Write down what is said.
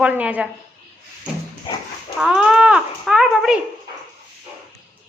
বল নিয়ে যা। আর বাবরি।